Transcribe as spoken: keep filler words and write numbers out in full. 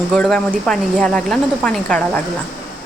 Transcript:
गडव्यामध्ये पाणी घ्यायला लागला ना, तो पाणी काढा लागला.